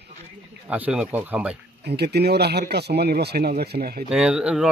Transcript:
Aswkno kok, hambai. Hingke tini ora har kasumani rosai najak sinai hai.